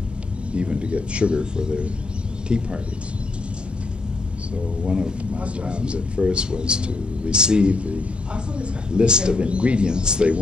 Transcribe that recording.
even to get sugar for their tea parties. So one of my jobs at first was to receive the list of ingredients they